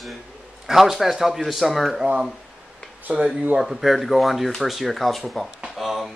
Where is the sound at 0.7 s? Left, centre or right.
Centre.